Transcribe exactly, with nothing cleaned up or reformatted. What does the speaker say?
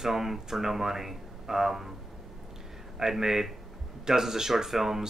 Film for no money. Um, I'd made dozens of short films.